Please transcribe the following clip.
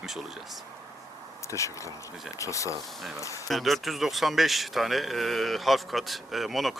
Olacağız. Teşekkürler. Rica ederim. Çok sağ olun. Eyvallah. 495 tane half cut, mono.